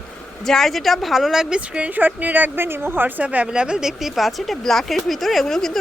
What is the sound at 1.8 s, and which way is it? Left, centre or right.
A woman's voice, right.